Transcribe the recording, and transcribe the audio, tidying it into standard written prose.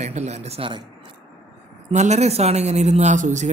ഉണ്ടല്ലോ എന്റെ സാറേ, നല്ല രസമാണ് ഇങ്ങനെ ഇരുന്ന് ആസ്വദിച്ച്.